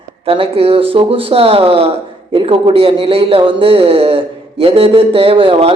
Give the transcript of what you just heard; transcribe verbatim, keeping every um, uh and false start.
தனக்கு சொகுசாக இருக்கக்கூடிய நிலையில் வந்து எது எது தேவை.